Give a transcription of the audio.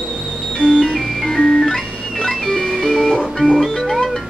(no speech)